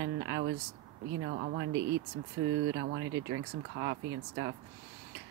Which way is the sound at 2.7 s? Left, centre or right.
Right.